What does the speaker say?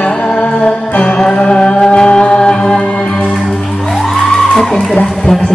Oke, sudah, terima kasih.